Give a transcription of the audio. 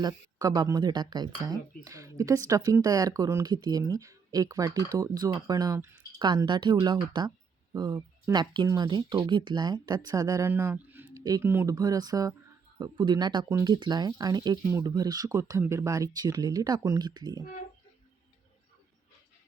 कबाबमध्ये टाकायचा आहे. इथे स्टफिंग तयार करून घेते आहे मी. एक वाटी तो जो आपण कांदा ठेवला होता नॅपकिनमध्ये तो घेतला आहे. त्यात साधारण एक मूठभर असं पुदिना टाकून घेतला आहे आणि एक मूठभर अशी कोथिंबीर बारीक चिरलेली टाकून घेतली आहे.